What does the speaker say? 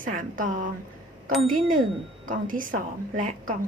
3 กอง กองที่ 1 กองที่ 2 และกอง